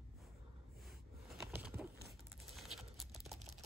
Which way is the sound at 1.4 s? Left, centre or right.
Centre.